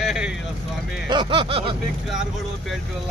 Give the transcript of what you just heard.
ಸ್ವಾಮಿ, ಕಾರ್ಗಳು ಅಂತ ಹೇಳ್ತಿರಲ್ಲ.